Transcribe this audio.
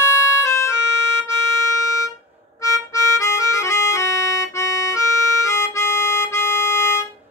(no speech)